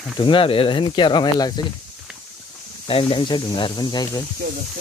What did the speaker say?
ढुङ्गाहरू हेर्दाखेरि क्या रमाइलो लाग्छ कि, दामी दामी छ ढुङ्गाहरू पनि गाइस है।